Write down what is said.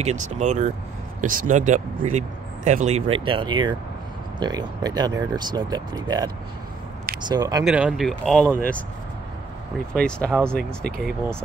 Against the motor. They're snugged up really heavily right down here. There we go. Right down there, they're snugged up pretty bad. So I'm going to undo all of this, replace the housings, the cables.